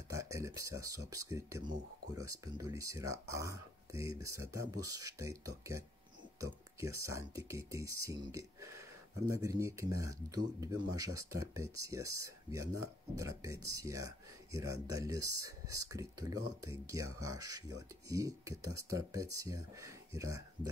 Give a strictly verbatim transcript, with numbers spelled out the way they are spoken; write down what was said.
Tą elipsę su apskritimu, kurio spindulys yra A, tai visada bus štai tokia, tokie santykiai teisingi. Ar nagrinėkime du, dvi mažas trapecijas. Viena trapecija yra dalis skritulio, tai G H J I, kita trapecija yra